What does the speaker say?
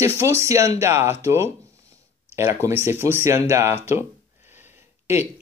Se fossi andato, era come se fossi andato, e.